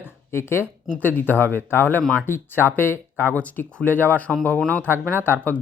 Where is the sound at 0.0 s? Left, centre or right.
Left.